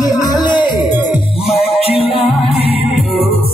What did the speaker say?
आले मैं खिलाड़ी।